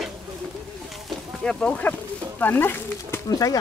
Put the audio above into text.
有補給品咧，唔使。